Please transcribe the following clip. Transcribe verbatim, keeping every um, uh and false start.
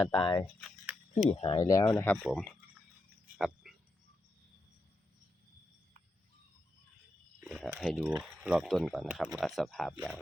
ตาย ที่หายแล้วนะครับผม ครับ นะฮะให้ดูรอบต้นก่อนนะครับว่าสภาพอย่าง